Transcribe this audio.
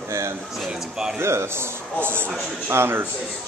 And in this is the honored